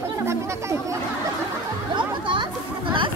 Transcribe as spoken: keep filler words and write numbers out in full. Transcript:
Sabi na kayo.